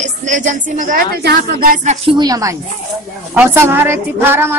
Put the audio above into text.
Agency में गए थे जहाँ पर गैस रखी हुई हमारी और सब हर एक चीज फार्म।